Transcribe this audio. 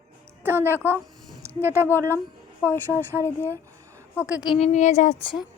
তো দেখো, যেটা বললাম, পয়সা আর শাড়ি দিয়ে ওকে কিনে নিয়ে যাচ্ছে।